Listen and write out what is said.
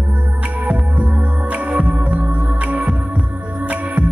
(no speech)